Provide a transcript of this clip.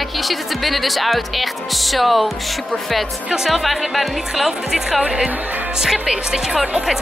Kijk, hier ziet het er binnen dus uit. Echt zo super vet. Ik kan zelf eigenlijk bijna niet geloven dat dit gewoon een schip is. Dat je gewoon op het